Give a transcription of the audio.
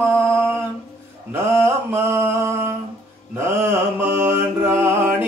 नमन नमन राणी.